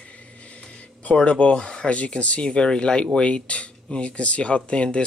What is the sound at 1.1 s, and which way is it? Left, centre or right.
Speech, left.